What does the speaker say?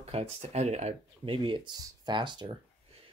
Cuts to edit. Maybe it's faster.